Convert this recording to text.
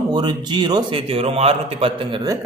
ஒரு 0 சேர்த்து வரும். 610ங்கிறது.